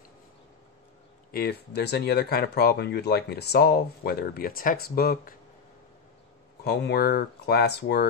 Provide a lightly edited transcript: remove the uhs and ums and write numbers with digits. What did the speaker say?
If there's any other kind of problem you would like me to solve, whether it be a textbook, homework, classwork,